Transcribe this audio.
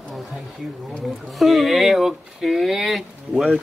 Oh, thank you. Okay, okay. Well.